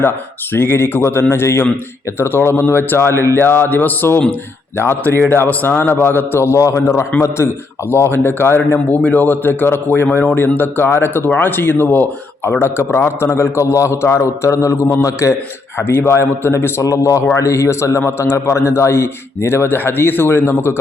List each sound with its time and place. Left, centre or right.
0.5 s a man's voice: left
15.8 s a man's voice: left
16.8 s a man's voice: left